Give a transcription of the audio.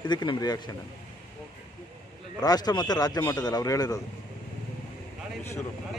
ಇದಕ್ಕೆ ನಿಮ್ಮ ರಿಯಾಕ್ಷನ್? ರಾಷ್ಟ್ರ ಮತ್ತು ರಾಜ್ಯ ಮಟ್ಟದಲ್ಲಿ ಅವ್ರು ಹೇಳಿರೋದು.